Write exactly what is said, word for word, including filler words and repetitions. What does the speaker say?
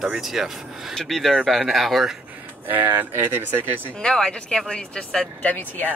W T F. Should be there about an hour. And anything to say, Casey? No, I just can't believe you just said W T F.